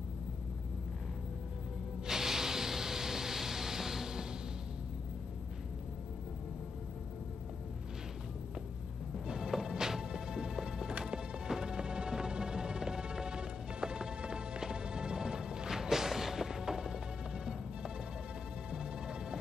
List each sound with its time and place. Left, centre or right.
2.0 s a sound: centre
9.3 s music: centre
18.7 s music: centre